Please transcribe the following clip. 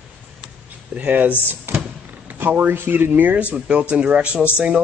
It has power heated mirrors with built-in directional signal.